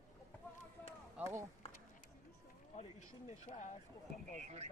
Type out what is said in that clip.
آقا. آره ایشون نشست، گفتم بازی.